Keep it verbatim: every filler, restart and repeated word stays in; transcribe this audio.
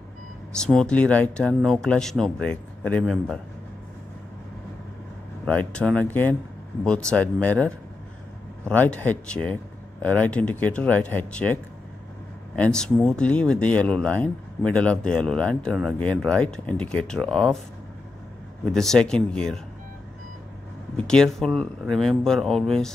Smoothly right turn, no clutch, no brake, remember. Right turn again, both side mirror, right head check, right indicator, right head check, and smoothly with the yellow line, middle of the yellow line, turn again right, indicator off with the second gear. Be careful, remember always.